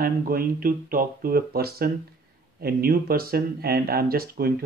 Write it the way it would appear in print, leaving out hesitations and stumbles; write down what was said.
I'm going to talk to a person, a new person, and I'm just going to